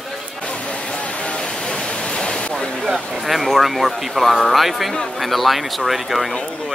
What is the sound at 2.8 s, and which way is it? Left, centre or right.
Speech, centre.